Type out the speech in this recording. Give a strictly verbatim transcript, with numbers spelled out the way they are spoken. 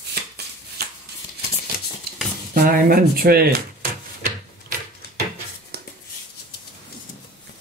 Diamond tree.